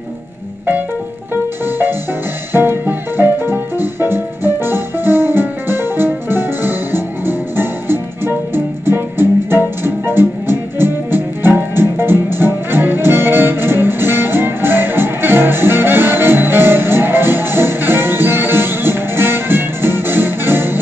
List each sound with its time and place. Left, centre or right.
2.5 s music: right